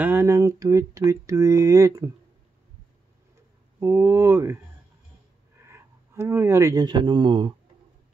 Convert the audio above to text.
Nang tweet, tweet, tweet. Uy. Ano nangyari dyan sa ano mo?